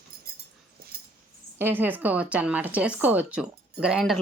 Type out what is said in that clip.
వేసేసుకోవచ్చు అనమాట, చేసుకోవచ్చు గ్రైండర్.